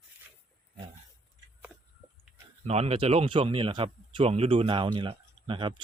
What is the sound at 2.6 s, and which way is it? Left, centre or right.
Speech, right.